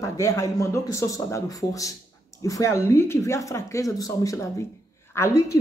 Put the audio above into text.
Para a guerra, ele mandou que o seu soldado fosse. E foi ali que veio a fraqueza do salmista Davi. Ali que